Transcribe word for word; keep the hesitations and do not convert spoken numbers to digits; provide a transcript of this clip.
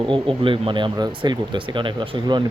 ওগুলো মানে আমরা সেল করতেছি, কারণ এখন আসলে এগুলো।